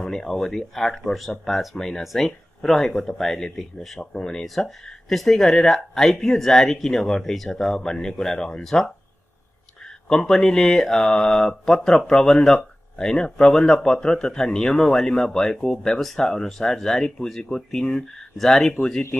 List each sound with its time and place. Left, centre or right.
0.0 s speech: centre
4.0 s speech: centre
10.0 s speech: centre